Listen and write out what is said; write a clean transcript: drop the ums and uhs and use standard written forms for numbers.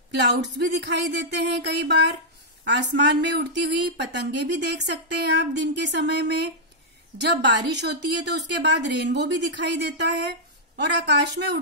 Clouds भी दिखाई देते हैं कई बार। आसमान में उड़ती हुई पतंगे भी देख सकते हैं आप दिन के समय में। जब बारिश होती है तो उसके बाद रेनबो भी दिखाई देता है और आकाश में।